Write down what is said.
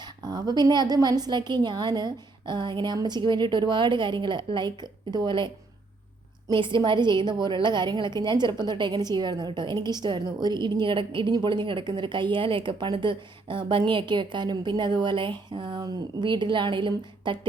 അപ്പോൾ പിന്നെ അത് മനസ്സിലാക്കി ഞാൻ ഇങ്ങനെ അമ്മച്ചിക്ക് വേണ്ടിയിട്ട് ഒരുപാട് കാര്യങ്ങൾ, ലൈക്ക് ഇതുപോലെ മേസ്ത്രിമാർ ചെയ്യുന്ന പോലുള്ള കാര്യങ്ങളൊക്കെ ഞാൻ ചെറുപ്പം തൊട്ടേ ഇങ്ങനെ ചെയ്യുമായിരുന്നു കേട്ടോ. എനിക്കിഷ്ടമായിരുന്നു ഒരു ഇടിഞ്ഞു പൊളിഞ്ഞ് കിടക്കുന്നൊരു കയ്യാലയൊക്കെ പണിത് ഭംഗിയാക്കി വെക്കാനും, പിന്നെ അതുപോലെ വീട്ടിലാണേലും തട്ടി.